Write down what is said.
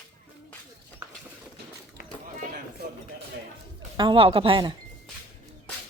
เอาเว้ากับไผน่ะ